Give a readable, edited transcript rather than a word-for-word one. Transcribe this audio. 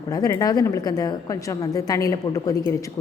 கூடாது. ரெண்டாவது நம்மளுக்கு அந்த கொஞ்சம் வந்து தண்ணியில் போட்டு கொதிக்க வச்சு.